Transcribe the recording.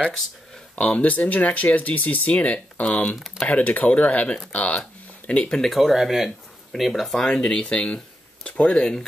This engine actually has DCC in it. I had a decoder. I haven't, an 8-pin decoder. I haven't been able to find anything to put it in.